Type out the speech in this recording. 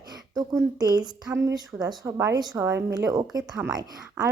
তখন তেজ, ঠাম্মি সুধা সব বাড়ির সবাই মিলে ওকে থামায়। আর।